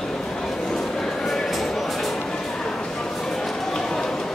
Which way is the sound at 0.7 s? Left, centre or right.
Centre.